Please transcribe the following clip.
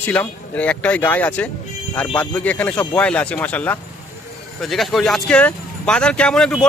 ছিলাম, একটাই গায়ে আছে, আর বাদবাকি এখানে সব বয়েল আছে মাশাল্লাহ। তো জিজ্ঞাসা করি আজকে বাজার কেমন একটু।